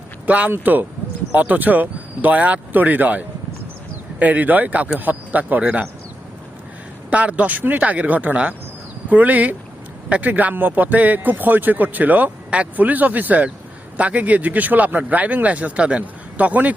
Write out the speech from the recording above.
ক্লান্ত অথচ দয়ার্ত হৃদয়, এই হৃদয় কাউকে হত্যা করে না। তার 10 মিনিট আগের ঘটনা, ক্রোলি একটি গ্রাম্য পথে খুব হইচই করছিল। এক পুলিশ অফিসার তাকে গিয়ে জিজ্ঞেস করলো, আপনার ড্রাইভিং লাইসেন্সটা দেন। তখনই।